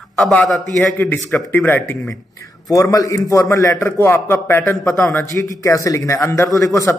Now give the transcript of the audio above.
अब बात आती है कि डिस्क्रिप्टिव राइटिंग में formal informal letter को आपका पैटर्न पता होना चाहिए कि कैसे लिखना है। अंदर तो देखो सब।